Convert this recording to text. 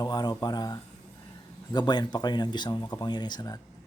Araw-araw para gabayan pa kayo ng Diyos ang makapangyarihan sa lahat.